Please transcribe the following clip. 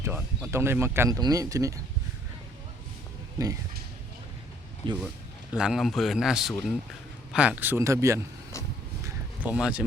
จอดมันต้องได้มากันตรงนี้ทีนี้ นี่ อยู่หลังอำเภอหน้าศูนย์ภาคศูนย์ทะเบียน ผมมาสิ